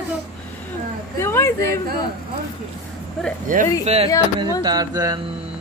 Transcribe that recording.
तो वही सेम तो। ये अरे, मेरे टार्जन।